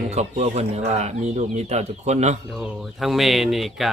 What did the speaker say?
ครอบครัวเพิ่นเนี่ยว่ามีลูกมีเต้าจักคนเนาะ โดย ทางแม่นี่ก